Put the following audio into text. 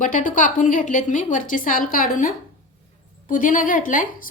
बटाटो कापून घेतलेत मी, वरची साल काढून. पुदिना घेतलाय.